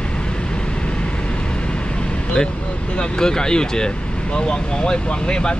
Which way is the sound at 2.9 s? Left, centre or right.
Left.